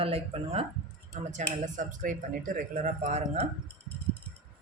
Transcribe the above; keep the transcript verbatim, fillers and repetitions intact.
Like பண்ணுங்கள். நம்ம சேனலை சப்ஸ்கிரைப் பண்ணிவிட்டு ரெகுலராக பாருங்கள்.